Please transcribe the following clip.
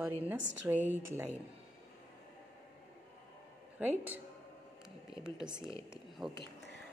Are in a straight line, right? You'll be able to see, I think. Okay.